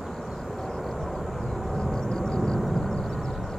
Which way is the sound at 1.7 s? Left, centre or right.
Left.